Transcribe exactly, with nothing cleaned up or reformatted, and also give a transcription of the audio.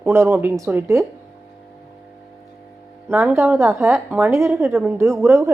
உணரும் அப்படின்னு சொல்லிட்டு. நான்காவதாக, மனிதர்களிடமிருந்து உறவுகள்.